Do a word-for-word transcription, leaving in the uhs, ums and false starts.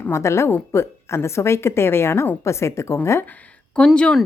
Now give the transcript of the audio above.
முதல்ல உப்பு, அந்த சுவைக்கு தேவையான உப்பை சேர்த்துக்கோங்க. கொஞ்சோண்டு.